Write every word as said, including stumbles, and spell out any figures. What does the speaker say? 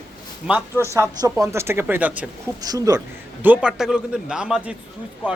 মাত্র সাতশো পঞ্চাশ টাকা পেয়ে যাচ্ছেন। খুব সুন্দর দোপাট্টাগুলো কিন্তু নামাজি সুইচ।